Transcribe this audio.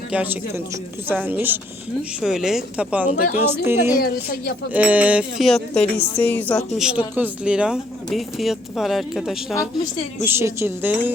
Gerçekten çok güzelmiş. Şöyle tabağında göstereyim. Fiyatları ise 169 lira bir fiyatı var arkadaşlar. Bu şekilde.